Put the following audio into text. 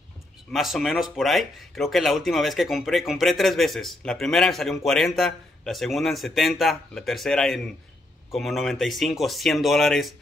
Más o menos por ahí. Creo que la última vez que compré, compré tres veces. La primera me salió en 40, la segunda en 70, la tercera en como 95, 100 dólares.